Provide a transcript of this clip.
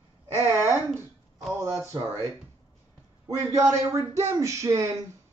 And, oh, that's all right. We've got a redemption.